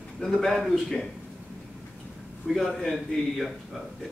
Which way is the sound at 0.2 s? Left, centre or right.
Centre.